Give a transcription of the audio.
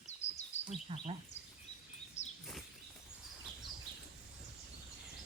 อุ้ยหักแล้ว